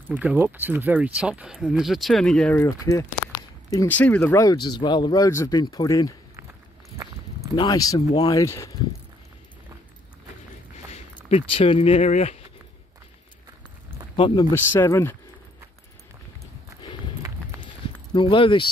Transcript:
We'll go up to the very top, and there's a turning area up here. You can see with the roads as well, the roads have been put in nice and wide. Big turning area. Lot number 7. And although this